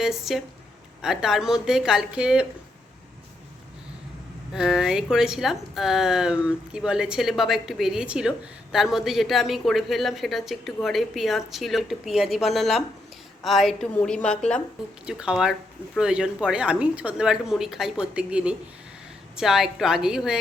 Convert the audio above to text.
এসছে। আর তার মধ্যে কালকে এ করেছিলাম, কি বলে, ছেলে বাবা একটু বেরিয়েছিল, তার মধ্যে যেটা আমি করে ফেললাম সেটা হচ্ছে একটু ঘরে পেঁয়াজ ছিল, একটু পেঁয়াজি বানালাম আর একটু মুড়ি মাখলাম। কিছু খাওয়ার প্রয়োজন পড়ে, আমি সন্ধ্যেবেলা একটু মুড়ি খাই প্রত্যেক দিনই, চা একটু আগেই হয়ে।